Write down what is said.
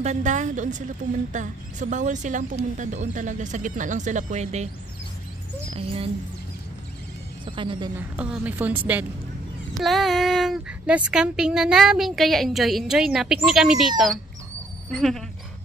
Banda, doon sila pumunta. So, bawal silang pumunta doon talaga. Sa gitna lang sila pwede. Ayan. So, Canada na. Oh, my phone's dead. Lang! Last camping na namin. Kaya enjoy, enjoy na. Picnic kami dito.